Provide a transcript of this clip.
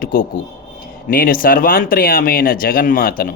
పెట్టుకోకు. నేను సర్వాంతర్యామైన జగన్మాతను.